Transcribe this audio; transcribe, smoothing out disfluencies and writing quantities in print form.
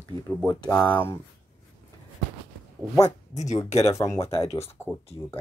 People, but what did you get from what I just quote to you guys?